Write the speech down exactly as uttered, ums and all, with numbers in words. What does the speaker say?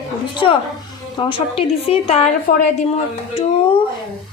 বুঝছো? তো সবটি দিছি, তারপরে দিমু একটু।